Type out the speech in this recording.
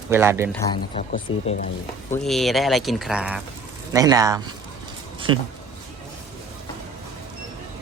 เวลาเดินทางนะครับ ก็ซื้อไปไว้ครูเอได้อะไรกินครับ ในน้ำ